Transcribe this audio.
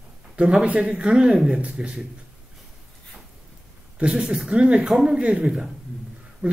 Darum habe ich ja die Grünen jetzt geschickt. Das ist das Grüne kommt und geht wieder. Und